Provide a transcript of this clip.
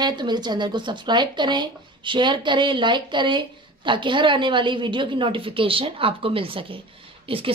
है तो मेरे चैनल को सब्सक्राइब करें, शेयर करें, लाइक करें, ताकि हर आने वाली वीडियो की नोटिफिकेशन आपको मिल सके। इसके।